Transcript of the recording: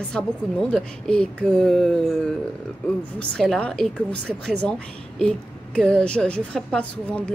Sera beaucoup de monde et que vous serez là et que vous serez présent et que je ne ferai pas souvent de